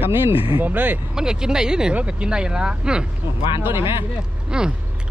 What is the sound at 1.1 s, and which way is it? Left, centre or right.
Speech, centre.